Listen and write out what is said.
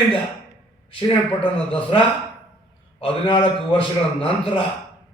ಶ್ರೀರಂಗಪಟ್ಟಣದ ದಸರಾ 14 ವರ್ಷಗಳ ನಂತರ.